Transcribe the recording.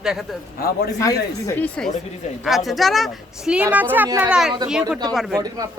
দেখাতে। হ্যাঁ, body free size. Free size. Body free size. আচ্ছা, যারা স্লিম আছে আপনারা ইয়ে করতে পারবেন। বডির মাপটা।